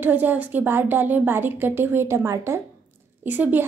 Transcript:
हो जाए उसके बाद डालें बारीक कटे हुए टमाटर। इसे भी।